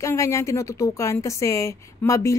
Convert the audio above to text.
Ang kanyang tinututukan kasi mabilis.